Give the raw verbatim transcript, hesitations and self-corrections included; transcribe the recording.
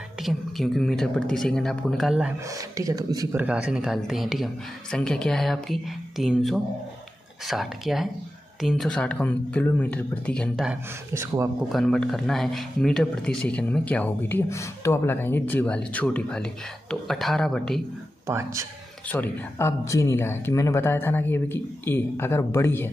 ठीक है, क्योंकि मीटर प्रति सेकंड आपको निकालना है, ठीक है। तो इसी प्रकार से निकालते हैं, ठीक है। संख्या क्या है आपकी तीन सौ साठ, क्या है तीन सौ साठ का किलोमीटर प्रति घंटा है, इसको आपको कन्वर्ट करना है मीटर प्रति सेकंड में क्या होगी, ठीक है। तो आप लगाएंगे जे वाली, छोटी वाली, तो अठारह बटे पाँच, सॉरी आप जे नहीं लगाए कि मैंने बताया था ना कि अभी कि ए अगर बड़ी है।